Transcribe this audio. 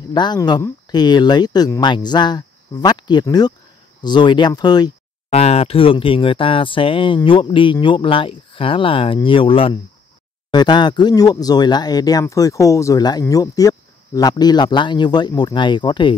Đã ngấm thì lấy từng mảnh ra, vắt kiệt nước rồi đem phơi. Và thường thì người ta sẽ nhuộm đi nhuộm lại khá là nhiều lần. Người ta cứ nhuộm rồi lại đem phơi khô rồi lại nhuộm tiếp, lặp đi lặp lại như vậy, một ngày có thể.